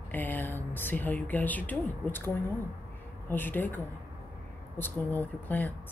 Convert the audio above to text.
And see how you guys are doing. What's going on? How's your day going? What's going on with your plants?